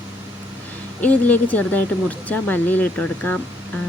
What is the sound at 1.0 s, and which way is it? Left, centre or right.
Speech, centre.